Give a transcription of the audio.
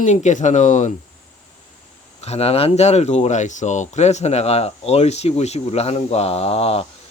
님께서는 가난한 자를 도우라 했어. 그래서 내가 얼씨구시구를 하는 거야.